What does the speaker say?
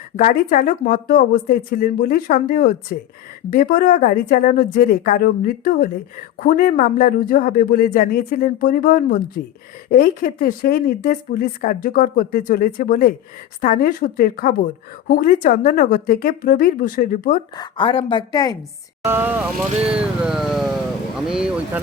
গাড়ি চালক মত্ত অবস্থায় ছিলেন বলেই সন্দেহ হচ্ছে। বেপরোয়া গাড়ি চালানোর জেরে কারো মৃত্যু হলে খুনের মামলা রুজু হবে বলে জানিয়েছিলেন পরিবহন মন্ত্রী। এই ক্ষেত্রে সেই নির্দেশ পুলিশ কার্যকর করতে চলেছে বলে স্থানীয় সূত্রের খবর। হুগলি চন্দননগর থেকে প্রবীর বসুর রিপোর্ট, আরামবাগ টাইমস। আমাদের আমি ওইখানে।